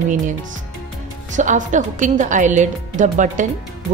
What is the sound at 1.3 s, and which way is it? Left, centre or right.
Speech, right.